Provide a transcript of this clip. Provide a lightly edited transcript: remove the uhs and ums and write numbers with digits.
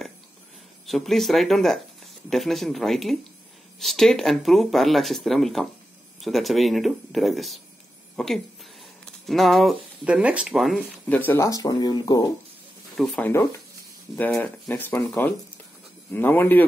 So please write down the definition rightly. State and prove parallel axis theorem will come. So that's the way you need to derive this. Okay. Now the next one, that's the last one we will go to find out the next one called. Now only we are